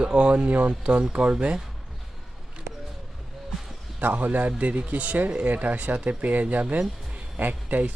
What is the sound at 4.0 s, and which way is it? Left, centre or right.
Speech, right.